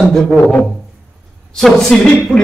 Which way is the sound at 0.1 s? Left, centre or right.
Centre.